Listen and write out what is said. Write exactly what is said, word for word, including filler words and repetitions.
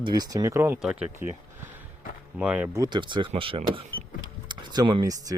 двісті мікрон, так як і має бути в цих машинах. В цьому місці.